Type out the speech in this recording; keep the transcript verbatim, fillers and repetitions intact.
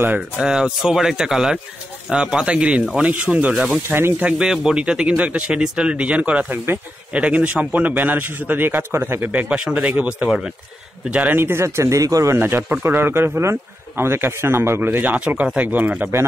Colour, সোবার একটা colour, পাতা green, অনেক সুন্দর এবং শাইনিং থাকবে। বডিটাতে কিন্তু একটা শেড স্টাইলের ডিজাইন করা থাকবে। এটা কিন্তু সম্পূর্ণ বেনারসি সুতা দিয়ে কাজ করা থাকবে। ব্যাক পার্সনটা দেখে বুঝতে পারবেন। তো যারা নিতে চাচ্ছেন দেরি করবেন না, ঝটপট করে অর্ডার করে ফেলুন আমাদের ক্যাপশন নাম্বারগুলো। এই যে আঁচল করা থাকবে ওড়নাটা।